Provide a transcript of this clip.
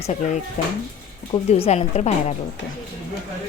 सगळे एकदम खूप दिवसानंतर बाहेर आलो होतो.